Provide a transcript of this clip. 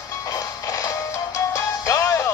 Guile.